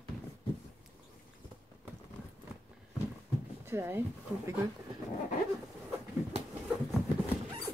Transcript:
Today would be good.